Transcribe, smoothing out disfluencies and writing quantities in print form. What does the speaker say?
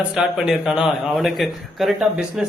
Start பண்ணியிருக்கானா, அவனுக்கு கரெக்டா business.